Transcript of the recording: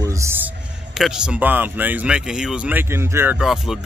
Was catching some bombs, man. He was making Jared Goff look